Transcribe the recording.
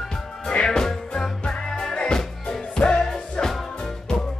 There is a party in session.